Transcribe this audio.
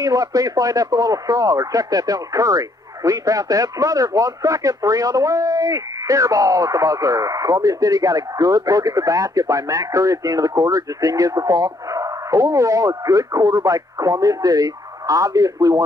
Left baseline, that's a little strong. Or check that, that was Curry. Lead pass ahead, Smothers, 1 second, three on the way. Air ball at the buzzer. Columbia City got a good look at the basket by Matt Curry at the end of the quarter, just didn't get the fall. Overall, a good quarter by Columbia City. Obviously one